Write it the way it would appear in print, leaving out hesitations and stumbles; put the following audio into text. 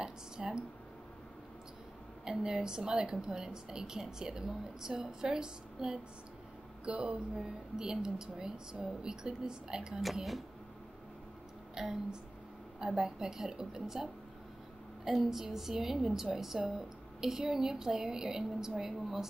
Stats tab, and there's some other components that you can't see at the moment. So first, let's go over the inventory. So we click this icon here, and our BackpackHUD opens up, and you'll see your inventory. So if you're a new player, your inventory will most